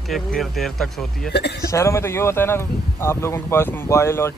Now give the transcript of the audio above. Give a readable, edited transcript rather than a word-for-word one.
के फिर देर तक सोती है। शहरों में तो ये होता है ना, आप लोगों के पास मोबाइल और।